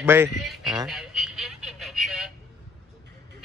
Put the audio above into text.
B. Đấy.